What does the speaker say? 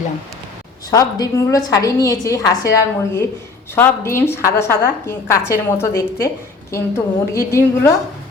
সব ডিমগুলো ছাড়িয়ে নিয়েছি, হাঁসের আর মুরগির। সব ডিম সাদা সাদা, কাচের মতো দেখতে, কিন্তু মুরগির ডিমগুলো।